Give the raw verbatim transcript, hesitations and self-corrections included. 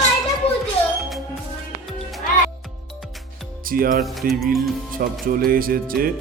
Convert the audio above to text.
Chair table সব চলে এসেছে।